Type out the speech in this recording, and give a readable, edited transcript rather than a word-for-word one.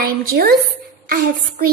Lime juice. I have squeezed.